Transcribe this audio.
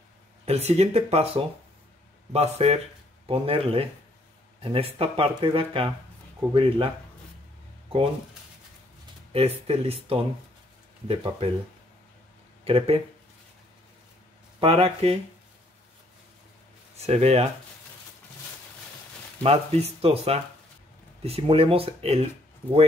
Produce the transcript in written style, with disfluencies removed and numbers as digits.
El siguiente paso va a ser ponerle en esta parte de acá, cubrirla con este listón de papel crepé para que se vea más vistosa. Disimulemos el hueco.